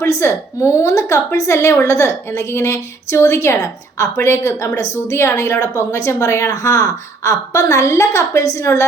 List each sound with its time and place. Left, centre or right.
0.0 s a woman's voice: left